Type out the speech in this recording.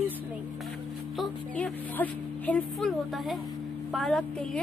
नहीं। तो ये बहुत हेल्पफुल होता है पालक के लिए।